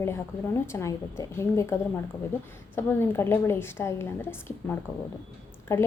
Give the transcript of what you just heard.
ಹಾಕಿದ್ರೂ ಚೆನ್ನಾಗಿರುತ್ತೆ. ಹೆಂಗೆ ಬೇಕಾದರೂ ಮಾಡ್ಕೋಬೋದು. ಸಪೋಸ್ ನಿಮ್ಗೆ ಕಡಲೆಬೇಳೆ ಇಷ್ಟ ಆಗಿಲ್ಲ ಅಂದರೆ ಸ್ಕಿಪ್ ಮಾಡ್ಕೋಬೋದು. ಕಡಲೆ.